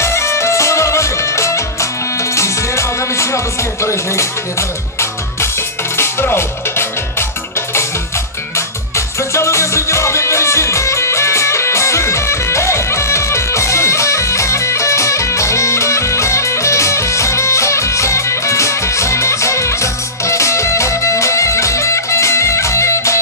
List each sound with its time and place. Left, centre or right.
0.0 s music: left
3.8 s speech: left
6.3 s music: left
8.5 s music: left